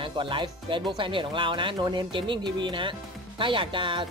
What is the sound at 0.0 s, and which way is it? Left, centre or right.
Speech, right.